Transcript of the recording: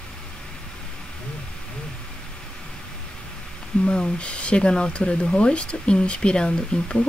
Mãos chegam na altura do rosto, inspirando, empurro.